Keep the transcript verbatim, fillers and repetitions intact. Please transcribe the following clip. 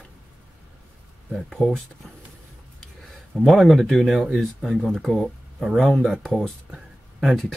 that post. And what I'm going to do now is I'm going to go around that post anti.